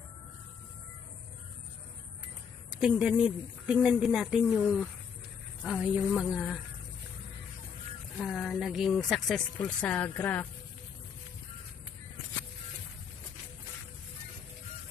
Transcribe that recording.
Tingnan din natin yung mga naging successful sa graft.